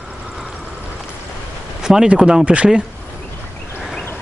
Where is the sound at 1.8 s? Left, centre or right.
Centre.